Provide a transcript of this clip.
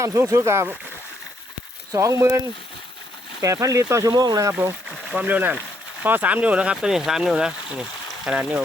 ำสูงสุดกับ28,000 ลิตรต่อชั่วโมงนะครับผมความเร็วน้ำพอ3 นิ้วนะครับตัวนี้3 นิ้วนะนี่ขนาดนิ้ว